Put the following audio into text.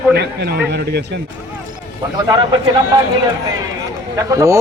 এনামুল ভাই উঠে গেছেন। ও।